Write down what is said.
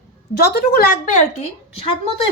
যতটুকু লাগবে আর কি, স্বাদ মতোই।